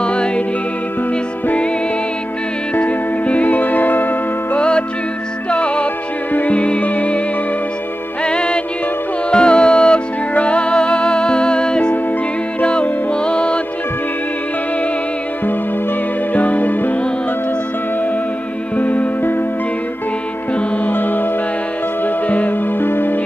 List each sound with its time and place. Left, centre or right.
0.0 s music: left
2.7 s music: left
4.6 s music: left
8.2 s music: centre
16.3 s music: left
18.8 s music: left
20.8 s music: left